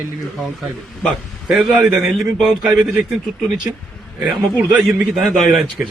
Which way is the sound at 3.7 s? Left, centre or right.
Right.